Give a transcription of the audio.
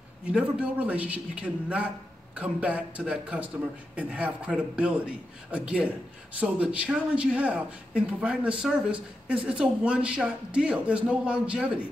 You never build relationship. You cannot come back to that customer and have credibility again. So the challenge you have in providing a service is it's a one-shot deal. There's no longevity.